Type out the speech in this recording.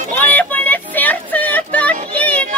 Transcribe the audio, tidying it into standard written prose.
Ой, болит сердце, так ей.